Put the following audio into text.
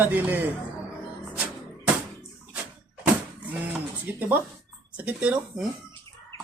Dili. Sakit ba? Sakit no? Hmm?